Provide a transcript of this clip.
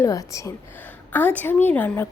আছেন। আজ আমি রান্না